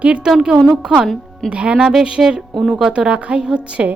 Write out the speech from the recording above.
কীর্তনকে অনুক্ষণ ধ্যানাবেশের অনুগত রাখাই হচ্ছে।